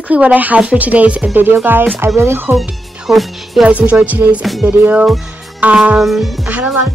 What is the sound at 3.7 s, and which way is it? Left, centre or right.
Speech, right.